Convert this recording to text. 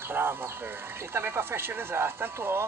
Trava. E também para fertilizar, tanto homem.